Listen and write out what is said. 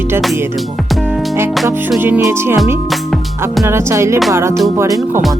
দিয়ে দেব। 1 কাপ সুজি নিয়েছি আমি, আপনারা চাইলে বাড়াতেও পারেন, কমাতেও।